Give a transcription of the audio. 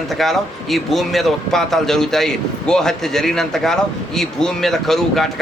కాలం ఈ భూమి మీద ఉత్పాతాలు జరుగుతాయి. గోహత్య జరిగినంతకాలం ఈ భూమి మీద కరువు కాటకాలు.